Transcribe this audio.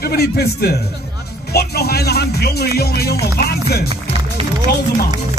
Über die Piste. Und noch eine Hand. Junge, Junge, Junge, Wahnsinn. Schauen Sie mal.